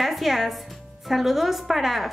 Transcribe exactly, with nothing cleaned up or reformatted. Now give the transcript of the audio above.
Gracias. Saludos para